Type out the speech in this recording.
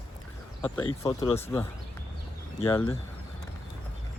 Hatta ilk faturası da geldi.